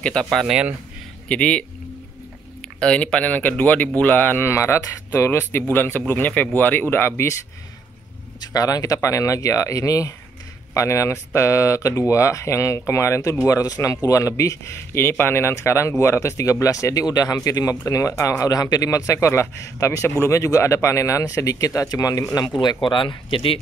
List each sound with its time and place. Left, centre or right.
0.0 s speech: centre
0.5 s speech: centre
1.3 s speech: centre
2.8 s speech: centre
4.5 s speech: left
8.5 s a man's voice: left
22.6 s speech: left